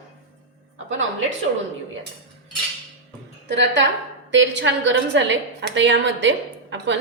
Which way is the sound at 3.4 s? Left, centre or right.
Right.